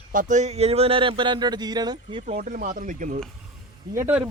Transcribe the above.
10 70,000 80,000 രൂപയുടെ ചീരയാണ് ഈ പ്ലോട്ടിൽ മാത്രം നിൽക്കുന്നത്. ഇങ്ങോട്ട് വരുമ്പോൾ.